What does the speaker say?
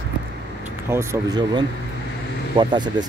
House of Joven. Poarta se deschide.